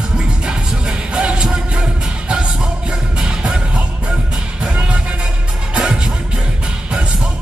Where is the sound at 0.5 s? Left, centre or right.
Centre.